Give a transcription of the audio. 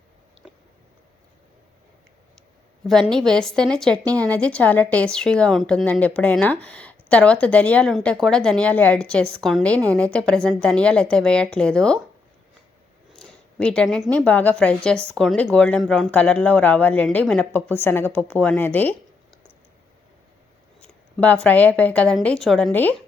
ఇవన్నీ వేస్తేనే చట్నీ అనేది చాలా టేస్టీగా ఉంటుందండి ఎప్పుడైనా. తర్వాత ధనియాలు ఉంటే కూడా ధనియాలు యాడ్ చేసుకోండి. నేనైతే ప్రజెంట్ ధనియాలు అయితే వేయట్లేదు. వీటన్నిటిని బాగా ఫ్రై చేసుకోండి. గోల్డెన్ బ్రౌన్ కలర్లో రావాలండి మినప్పప్పు శనగపప్పు అనేది. బాగా ఫ్రై అయిపోయాయి కదండి, చూడండి.